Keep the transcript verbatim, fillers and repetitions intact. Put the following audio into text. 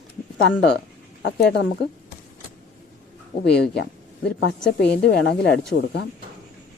തണ്ട് ഒക്കെ ആയിട്ട് നമുക്ക് ഉപയോഗിക്കാം. ഇതിൽ പച്ച പെയിൻറ്റ് വേണമെങ്കിൽ അടിച്ചു കൊടുക്കാം.